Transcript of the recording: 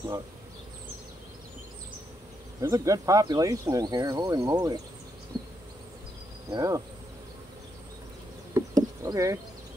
There's a good population in here. Holy moly. Yeah. Okay.